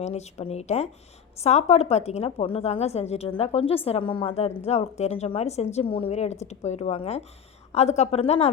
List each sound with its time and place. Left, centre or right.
0.0 s a woman's voice: left